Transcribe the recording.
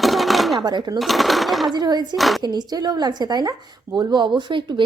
আমি আবার একটা নতুন রেসিপি নিয়ে হাজির হয়েছি। দেখে নিশ্চয়ই লোভ লাগছে, তাই না? বলবো অবশ্যই একটু।